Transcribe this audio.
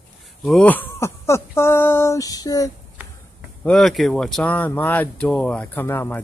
Oh, shit. Look at what's on my door. I come out my